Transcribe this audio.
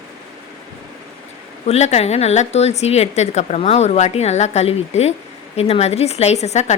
உருளைக்கிழங்கை நல்லா தோல் சீவி எடுத்ததுக்கப்புறமா ஒரு வாட்டி நல்லா கழுவிட்டு இந்த மாதிரி ஸ்லைசஸாக கட்.